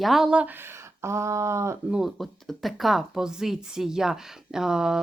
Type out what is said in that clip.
Ну, от така позиція.